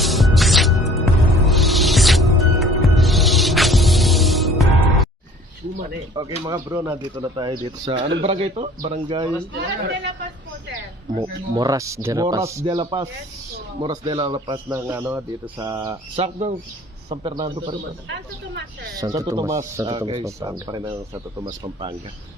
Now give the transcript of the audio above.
Okay mga bro, nandito na tayo dito sa anong barangay ito? Barangay De La Paz po, sir. Moras de la Paz. Moras de la Paz. Moras de la Paz ng ano dito sa sakop ng San Fernando pa rin. Santo Tomas, sir. Santo Tomas. Santo Tomas, Pampanga. Okay, sakop pa rin ng Santo Tomas, Pampanga.